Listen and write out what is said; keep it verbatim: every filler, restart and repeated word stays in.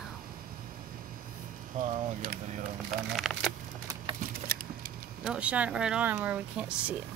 Oh, I want to get a video of him down there. Don't shine it right on him where we can't see it.